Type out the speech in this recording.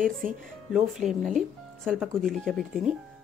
ಸೇರಿಸಿ ಲೋ ಫ್ಲೇಮ್ನಲ್ಲಿ ಸ್ವಲ್ಪ ಕುದೀಲಿಕ್ಕೆ ಬಿಡ್ತೀನಿ.